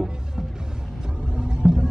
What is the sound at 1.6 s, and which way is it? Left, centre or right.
Music, right.